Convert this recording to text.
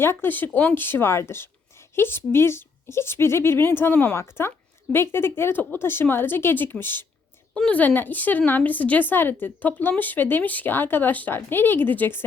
Yaklaşık 10 kişi vardır. Hiçbiri birbirini tanımamakta. Bekledikleri toplu taşıma aracı gecikmiş. Bunun üzerine içlerinden birisi cesareti toplamış ve demiş ki arkadaşlar, nereye gideceksiniz?